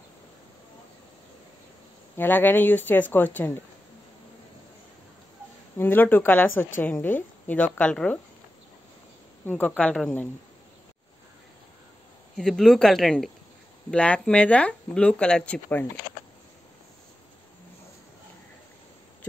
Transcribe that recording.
ఎలాగైనా యూస్ చేసుకోవచ్చండి. ఇందులో 2 కలర్స్ వచ్చాయండి. ఇది ఒక కలరు, ఇంకొక కలర్ ఉందండి. ఇది బ్లూ కలర్ అండి. బ్లాక్ మీద blue colour chip అండి.